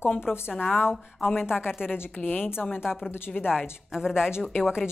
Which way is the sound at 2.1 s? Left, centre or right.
Left.